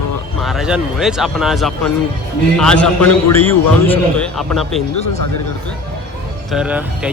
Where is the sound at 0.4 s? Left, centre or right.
Centre.